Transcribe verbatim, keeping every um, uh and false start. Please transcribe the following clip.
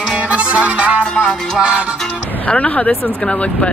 I don't know how this one's gonna look, but